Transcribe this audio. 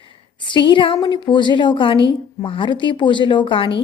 శ్రీరాముని పూజలో కానీ మారుతి పూజలో కానీ.